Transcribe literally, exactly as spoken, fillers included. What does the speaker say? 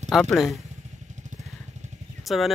अपने।